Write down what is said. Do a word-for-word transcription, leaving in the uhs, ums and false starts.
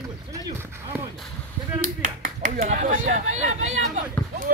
Huyu anatosha.